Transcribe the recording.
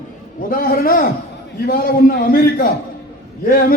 ఉదాహరణ ఇవాళ ఉన్న అమెరికా. ఏ